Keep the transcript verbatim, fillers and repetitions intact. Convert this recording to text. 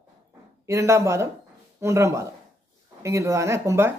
இரண்டாம் பாதம், மூன்றாம் பாதம் என்கின்றதான கும்ப.